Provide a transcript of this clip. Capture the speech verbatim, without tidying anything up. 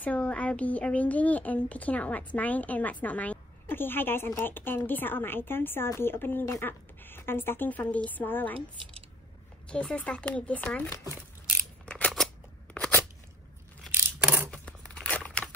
So I'll be arranging it and picking out what's mine and what's not mine. Okay, hi guys, I'm back and these are all my items, so I'll be opening them up, um, starting from the smaller ones. Okay, so starting with this one.